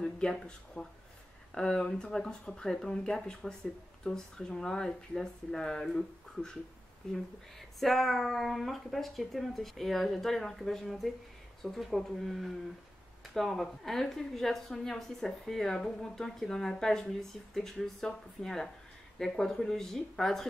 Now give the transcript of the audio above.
De Gap, je crois. On était en vacances, je crois, près de Gap, et je crois que c'est dans cette région-là. Et puis là, c'est le clocher que j'aime beaucoup. C'est un marque-page qui est aimanté. Et j'adore les marque-pages aimantés, surtout quand on part en vacances. Un autre livre que j'ai l'intention de lire aussi, ça fait un bon bon temps qui est dans ma page, mais aussi il faut peut-être que je le sorte pour finir la quadrilogie. Enfin, la